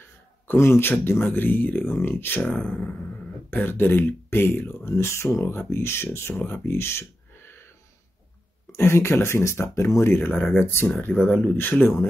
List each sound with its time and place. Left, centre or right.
0.6 s speech: left
8.7 s speech: left
10.3 s speech: centre
10.6 s speech: left